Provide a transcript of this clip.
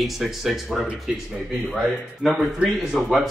866, whatever the case may be, right? Number three is a website.